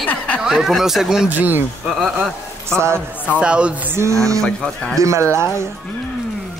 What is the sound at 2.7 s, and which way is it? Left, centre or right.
Speech, right.